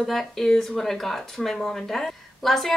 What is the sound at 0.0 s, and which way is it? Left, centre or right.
A woman's voice, centre.